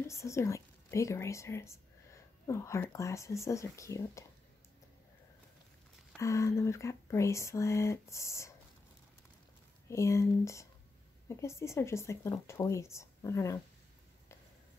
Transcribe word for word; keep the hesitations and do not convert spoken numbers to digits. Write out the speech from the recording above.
Those are like big erasers. Little heart glasses. Those are cute. And then we've got bracelets. And I guess these are just like little toys. I don't know.